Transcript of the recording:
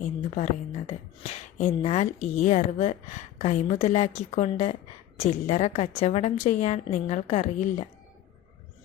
എന്ന് പറയുന്നത്. എന്നാൽ ഈ അറിവ് കൈമുതലാക്കിക്കൊണ്ട് ചില്ലറ കച്ചവടം ചെയ്യാൻ നിങ്ങൾക്കറിയില്ല.